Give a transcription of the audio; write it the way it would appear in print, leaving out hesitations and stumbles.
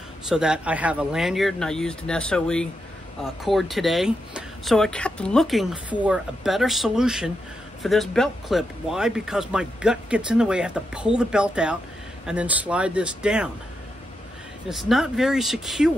So that I have a lanyard, and I used an SOE cord today. So I kept looking for a better solution for this belt clip. Why? Because my gut gets in the way. I have to pull the belt out and then slide this down. It's not very secure.